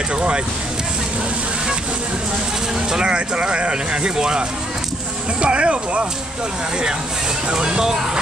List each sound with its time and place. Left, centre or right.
0.1 s speech: right
2.9 s speech: right
7.4 s speech: right